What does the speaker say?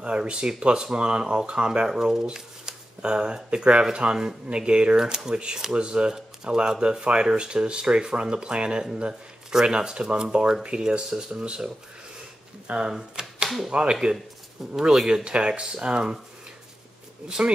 Received +1 on all combat rolls. The Graviton Negator, which was allowed the fighters to strafe run the planet and the dreadnoughts to bombard PDS systems. So a lot of good, really good techs. Some of